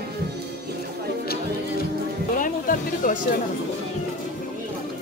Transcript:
ドラえもん歌ってるとは知らなかった。